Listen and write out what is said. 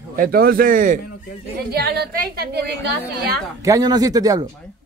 Entonces... El diablo 30 tiene casi ya. ¿Qué año naciste, diablo?